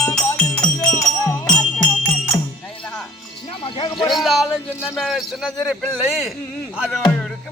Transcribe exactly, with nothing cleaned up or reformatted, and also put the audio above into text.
என்னம்மா கேட்க போற? இருந்தாலும் சின்ன மே- சின்னஞ்சிறு பிள்ளை அது.